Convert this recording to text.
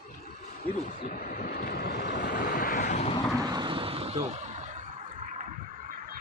Iruzuye. Do.